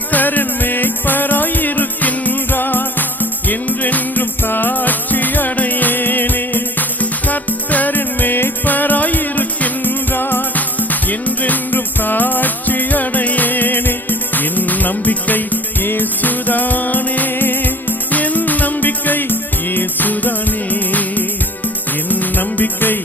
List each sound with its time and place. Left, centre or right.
0.1 s music: left
4.2 s music: left
8.6 s music: left
10.1 s music: left
10.5 s music: left
17.3 s music: left